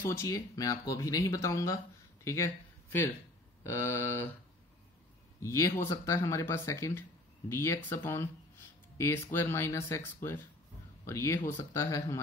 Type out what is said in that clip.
सोचिए, मैं आपको अभी नहीं बताऊंगा, ठीक है। फिर ये हो सकता है हमारे पास second dx upon a square minus x square, और ये हो सकता है हमारे।